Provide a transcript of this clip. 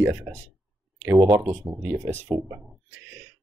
DFS، هو برضه اسمه DFS فوق.